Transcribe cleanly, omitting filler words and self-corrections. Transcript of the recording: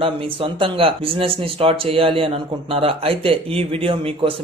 మీ సొంతంగా బిజినెస్ ని స్టార్ట్ చేయాలి అని అనుకుంటున్నారా? అయితే ఈ వీడియో మీకోసం.